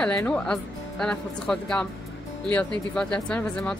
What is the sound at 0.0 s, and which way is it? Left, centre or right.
Speech, centre.